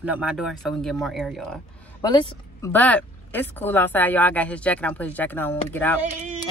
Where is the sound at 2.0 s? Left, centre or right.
Centre.